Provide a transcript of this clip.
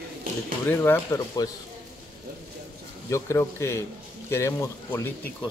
De cubrir, ¿verdad? Pero pues yo creo que queremos políticos.